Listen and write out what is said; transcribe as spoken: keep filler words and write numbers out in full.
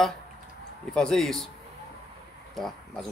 E fazer isso, tá? Mas